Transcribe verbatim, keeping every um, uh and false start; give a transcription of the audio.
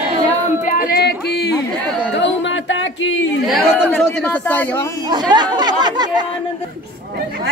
श्याम प्यारे की, गौ माता की, तुम सोच रहे सच्चाई है। आनंद।